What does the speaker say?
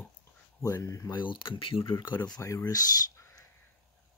When my old computer got a virus.